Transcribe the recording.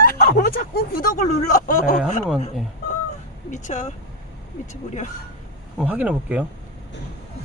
자꾸 구독을 눌러. 예, 한 번만, 예. 미쳐버려. 한번 확인해 볼게요.